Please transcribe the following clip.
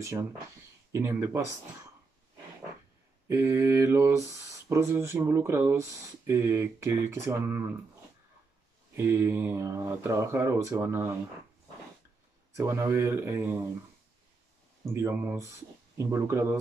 INEM de Pasto. Los procesos involucrados que se van a trabajar o se van a ver, digamos, involucrados.